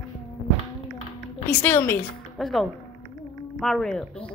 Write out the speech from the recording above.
He still missed. Let's go. My ribs.